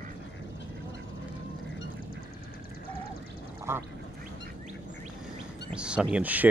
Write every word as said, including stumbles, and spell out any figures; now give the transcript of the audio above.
Sonny and Cher.